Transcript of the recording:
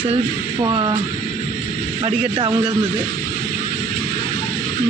Self படிக்கட்டு அவங்க இருந்தது.